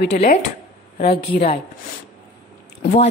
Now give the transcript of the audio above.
At Ragirai.